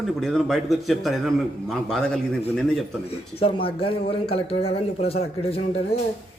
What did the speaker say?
ఇప్పుడు ఏదైనా బయటకు వచ్చి చెప్తారు, ఏదైనా మీకు మనకు బాధ కలిగింది అనుకో, నేనే చెప్తాను మీకు వచ్చి. సార్ మాకు కానీ ఎవరైనా కలెక్టర్ గారు కానీ చెప్పలేదు సార్, అక్రిడేషన్ ఉంటేనే.